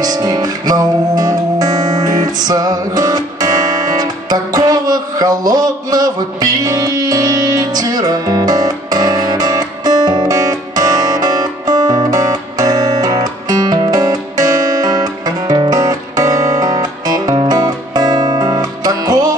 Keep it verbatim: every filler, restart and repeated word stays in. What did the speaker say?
На улицах такого холодного Питера. Такого.